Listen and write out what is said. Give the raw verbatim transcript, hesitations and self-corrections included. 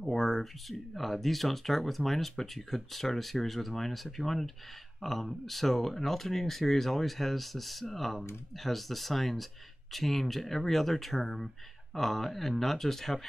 Or uh, these don't start with a minus, but you could start a series with a minus if you wanted. Um, so an alternating series always has this um, has the signs change every other term, uh, and not just.